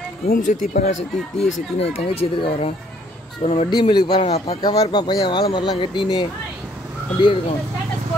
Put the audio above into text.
ஓம் சக்தி பராசக்தி தீய சக்தின்னு என் தங்கச்சி எதிர்க்க வரோம். ஸோ நம்ம டீமிலுக்கு பாருங்க, பக்கமாக இருப்பான் பையன், வாழை மரம்லாம் கட்டின்னு அப்படியே இருக்கும்.